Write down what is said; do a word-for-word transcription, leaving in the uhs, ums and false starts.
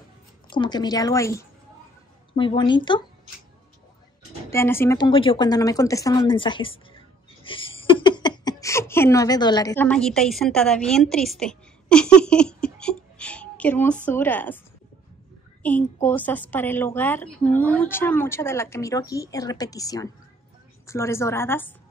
Como que miré algo ahí. Muy bonito. Vean, así me pongo yo cuando no me contestan los mensajes. En nueve dólares. La mallita ahí sentada bien triste. Qué hermosuras. En cosas para el hogar, mucha, mucha de la que miro aquí es repetición. Flores doradas.